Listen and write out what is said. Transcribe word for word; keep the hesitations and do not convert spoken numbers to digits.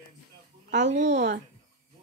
Алло.